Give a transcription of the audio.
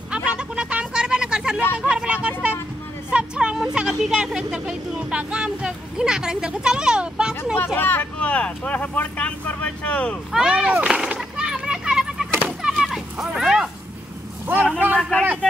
अपना तऽ कोनो काम करबे न कर छै, लोक के घर वाला कर छै त सब छोड़ा मुनसा के बिगाड़ के रख देलकै, दुनूटा गाम के घिना के रख देलकै। चलो यौ, बात नहि छै। ठकुआ तोरा से बड़ काम करबै छौ। काम नहि करबै तऽ कथी करबै? बड़ काम करै।